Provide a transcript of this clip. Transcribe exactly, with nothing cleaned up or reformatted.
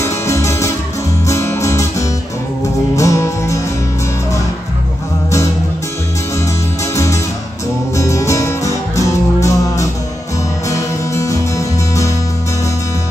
Oh,